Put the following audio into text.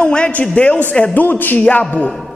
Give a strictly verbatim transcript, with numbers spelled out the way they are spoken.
Não é de Deus, é do diabo.